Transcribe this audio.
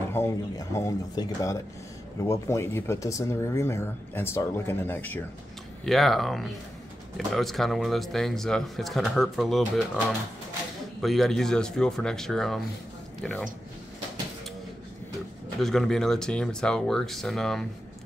Home, you'll get home, you'll think about it. But at what point do you put this in the rearview mirror and start looking to next year? Yeah, it's kind of one of those things. It's kind of hurt for a little bit, but you got to use it as fuel for next year. There's going to be another team. It's how it works, and